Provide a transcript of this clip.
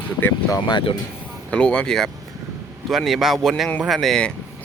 สเต็ปต่อมาจนทะลุมาพี่ครับ ส่วนนี้บ่าวบนยังบ่ทันได้